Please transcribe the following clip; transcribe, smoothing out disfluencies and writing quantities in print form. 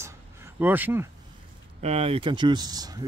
version. You can choose.